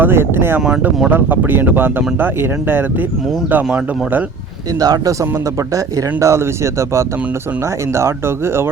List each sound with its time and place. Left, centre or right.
0.0 s speech: right
4.8 s a man's voice: right
5.7 s speech: right